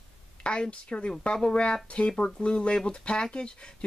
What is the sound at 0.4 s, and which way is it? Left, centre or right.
Speech, centre.